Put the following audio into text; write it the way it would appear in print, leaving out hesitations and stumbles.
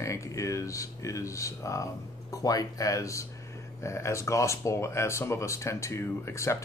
Tank is quite as gospel as some of us tend to accept.